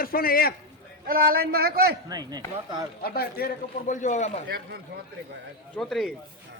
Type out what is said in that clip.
1301. એટલે આ લાઈનમાં હે કોઈ? નહીં. હા ભાઈ, 13 એક ઉપર બોલજો હવે આમાં. 34.